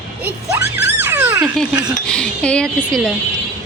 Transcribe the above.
এই হাতে ছিল।